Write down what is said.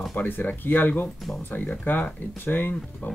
Va a aparecer aquí algo. Vamos a ir acá, Exchange. Vamos.